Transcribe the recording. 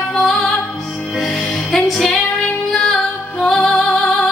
Force and tearing love apart.